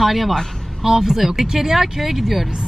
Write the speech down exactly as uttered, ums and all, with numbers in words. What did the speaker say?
Batarya var. Hafıza yok. Zekeriya köy'e gidiyoruz.